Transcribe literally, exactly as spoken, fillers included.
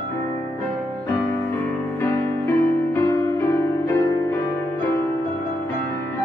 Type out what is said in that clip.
(no speech)